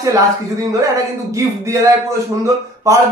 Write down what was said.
Last কিছুদিন ধরে একটা কিন্তু গিফট দিয়ে দেয় পুরো সুন্দর পাওয়ার।